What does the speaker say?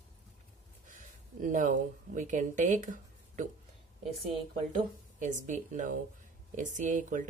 Now we can take 2 SA equal to SB. Now SA equal to